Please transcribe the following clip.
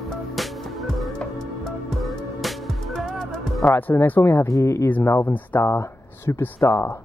Alright, so the next one we have here is Malvern Star Superstar.